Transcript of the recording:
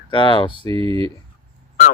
94